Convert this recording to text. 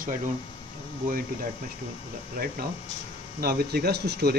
So I don't go into that much right now. Now with regards to storage.